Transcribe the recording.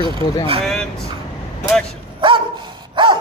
Cool down. And action.